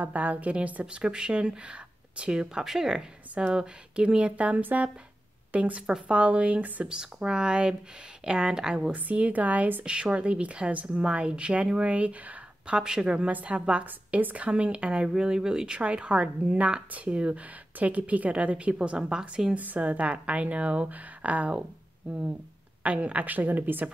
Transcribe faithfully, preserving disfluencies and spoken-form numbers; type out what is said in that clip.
About getting a subscription to PopSugar. So give me a thumbs up. Thanks for following, subscribe, and I will see you guys shortly because my January PopSugar must-have box is coming, and I really, really tried hard not to take a peek at other people's unboxings so that I know uh, I'm actually gonna be surprised.